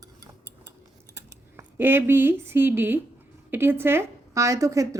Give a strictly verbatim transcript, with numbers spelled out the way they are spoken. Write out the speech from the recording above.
A B C D এটি হচ্ছে আয়তক্ষেত্র।